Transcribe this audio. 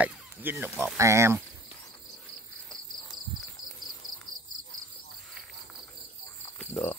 Dính được một em. Được.